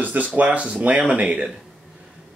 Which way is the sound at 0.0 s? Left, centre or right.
Right.